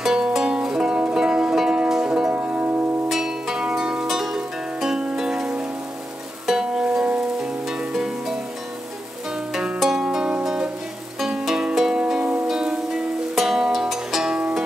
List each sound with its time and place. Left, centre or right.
0.0 s music: centre
2.3 s music: right
3.1 s music: centre
9.5 s music: centre